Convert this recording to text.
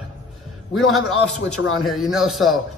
We don't have an off switch around here, you know, so.